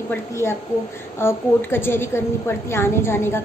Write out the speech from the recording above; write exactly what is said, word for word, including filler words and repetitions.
पड़ती है, आपको कोर्ट कचहरी करनी पड़ती है, आने जाने का।